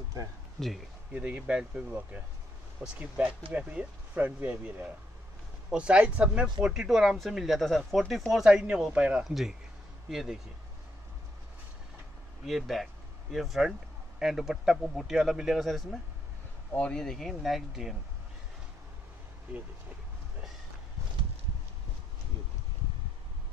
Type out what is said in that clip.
सकते हैं। जी। ये देखिए बेल्ट पे भी वर्क है, उसकी बैक पे भी हैवी है, फ्रंट भी हैवी रहेगा। और साइज सब में 42 आराम से मिल जाता है सर, 44 साइज नहीं हो पाएगा। जी। ये देखिए, ये बैक, ये फ्रंट एंड दुपट्टा आपको बूटी वाला मिलेगा सर इसमें। और ये देखिए नेक्स्ट डिजाइन, ये देखिए, ये देखिए।